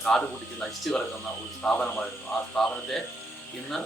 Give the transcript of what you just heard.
കാട് പൊട്ടിച്ച് നശിച്ചു കിടക്കുന്ന ഒരു സ്ഥാപനമായിരുന്നു. ആ സ്ഥാപനത്തെ ഇന്ന്